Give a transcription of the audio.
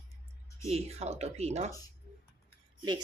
พี่เข้าตัวพี่เนาะ เลข